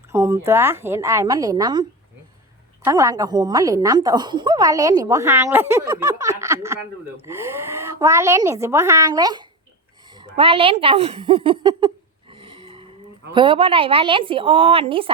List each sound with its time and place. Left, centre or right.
0.1 s a woman's voice: centre
12.3 s a sound: centre
13.3 s a woman's voice: centre